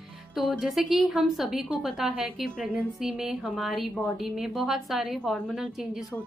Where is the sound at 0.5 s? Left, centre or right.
Centre.